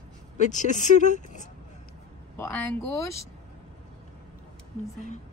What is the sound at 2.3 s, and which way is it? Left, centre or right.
Speech, centre.